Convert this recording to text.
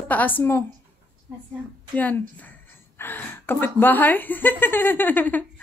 Taas mo. Asa? Yan. Kapitbahay.